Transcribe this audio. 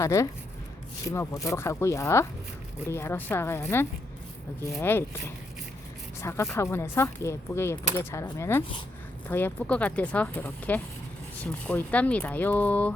를 심어 보도록 하고요. 우리 야로스와가야는 여기에 이렇게 사각 화분에서 예쁘게 예쁘게 자라면은 더 예쁠 것 같아서 이렇게 심고 있답니다요.